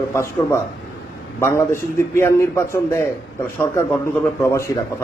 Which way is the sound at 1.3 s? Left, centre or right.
Centre.